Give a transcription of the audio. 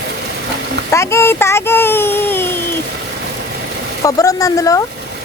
తాగే తాగే. కొబ్బరి ఉంది అందులో.